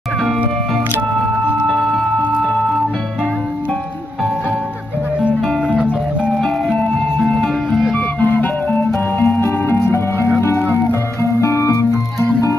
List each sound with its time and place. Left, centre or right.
1.7 s music: centre
6.8 s music: centre
7.9 s music: left
9.4 s music: left